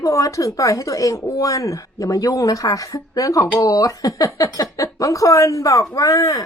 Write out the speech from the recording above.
โอ๊ตถึงปล่อยให้ตัวเองอ้วน อย่ามายุ่งนะคะ เรื่องของโอ๊ต บางคนบอกว่า